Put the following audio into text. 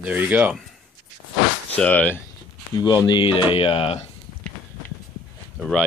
There you go. So you will need a